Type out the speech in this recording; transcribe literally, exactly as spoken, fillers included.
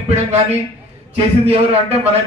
కానీ చేసింది ఎవరు అంటే మన.